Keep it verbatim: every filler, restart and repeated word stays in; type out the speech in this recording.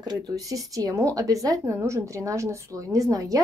Закрытую систему обязательно нужен дренажный слой. Не знаю, я